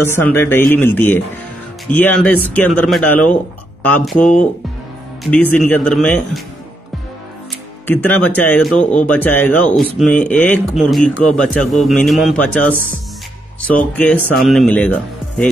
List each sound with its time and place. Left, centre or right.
0.0 s speech: centre
7.8 s speech: centre
13.9 s speech: centre